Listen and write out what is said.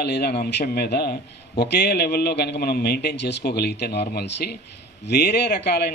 లేదా అనే అంశం మీద ఒకే లెవెల్లో కనుక మనం మెయింటైన్ చేసుకోగలిగితే నార్మల్సీ, వేరే రకాలైన.